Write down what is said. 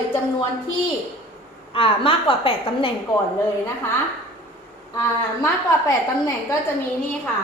จำนวนที่ มากกว่า 8 ตำแหน่งก่อนเลยนะคะ มากกว่า 8 ตำแหน่งก็จะมีนี่ค่ะ